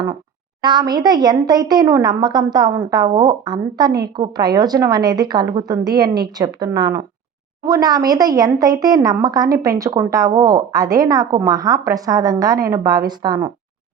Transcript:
నా మీద ఎంతైతే నువ్వు నమ్మకంతో ఉంటావో అంత నీకు ప్రయోజనం అనేది కలుగుతుంది అని నీకు చెప్తున్నాను. నువ్వు నా మీద ఎంతైతే నమ్మకాన్ని పెంచుకుంటావో అదే నాకు మహాప్రసాదంగా నేను భావిస్తాను.